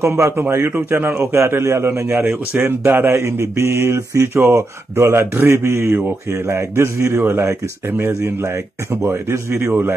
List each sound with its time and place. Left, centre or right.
0.0 s a man's voice: right
3.2 s speech: right